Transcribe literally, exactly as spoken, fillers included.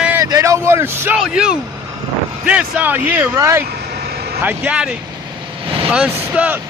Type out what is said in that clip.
They don't want to show you this out here, right? I got it unstuck.